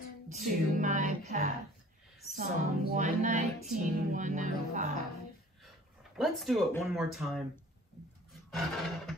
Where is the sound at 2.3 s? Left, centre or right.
Right.